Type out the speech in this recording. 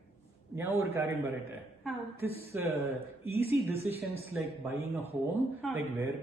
ഞാൻ ഒരു കാര്യം പറയട്ടെ. This easy decisions like buying a home, like where.